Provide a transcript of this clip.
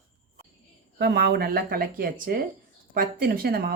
இப்போ மாவு நல்லா கலக்கியாச்சு. 10 நிமிஷம் இந்த மாவு.